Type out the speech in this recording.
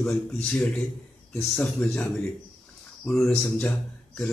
बल पीछे हटे कि सफ़ में जा मिले। उन्होंने समझा कि।